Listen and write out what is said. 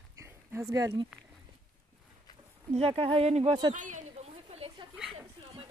As galinhas. Já que a Rayane gosta... Rayane, vamos recolher isso aqui cedo, senão a mãe